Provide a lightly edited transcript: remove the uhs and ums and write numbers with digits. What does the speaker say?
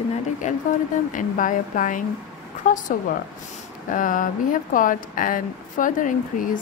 Genetic algorithm, and by applying crossover, we have got an further increase.